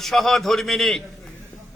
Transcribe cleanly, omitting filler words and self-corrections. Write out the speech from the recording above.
সহধর্মিনী।